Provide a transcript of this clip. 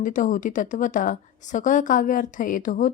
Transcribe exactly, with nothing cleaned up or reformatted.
होती तत्त्वता, सकळ काव्यार्थ येत होता.